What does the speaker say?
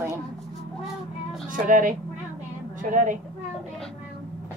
Show Daddy. Show Daddy.